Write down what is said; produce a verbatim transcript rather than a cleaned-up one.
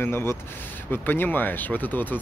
Вот, вот понимаешь, вот это вот, вот.